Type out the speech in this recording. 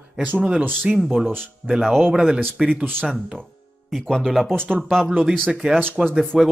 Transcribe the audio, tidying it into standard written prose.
es uno de los símbolos de la obra del Espíritu Santo. Y cuando el apóstol Pablo dice que ascuas de fuego